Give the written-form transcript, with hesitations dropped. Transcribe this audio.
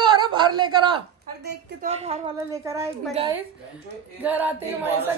अरे बाहर लेकर आ। अरे देख के तो बाहर वाला लेकर आ एक बार। गाइस घर आते ही हमारे साथ।